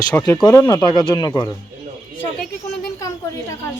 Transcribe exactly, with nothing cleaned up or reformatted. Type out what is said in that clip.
শখে করেন না টাকার জন্য করেন? শখে কি কোনোদিন কাম করি টাকার?